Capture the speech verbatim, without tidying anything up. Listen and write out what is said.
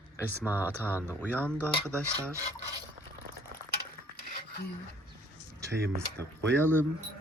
Esma Atahan da uyandı arkadaşlar. Çayımızı da koyalım.